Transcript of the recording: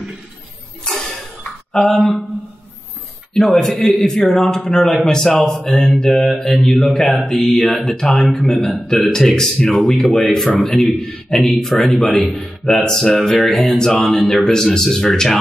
You know, if you're an entrepreneur like myself and you look at the time commitment that it takes, you know, a week away from for anybody that's very hands-on in their business is very challenging.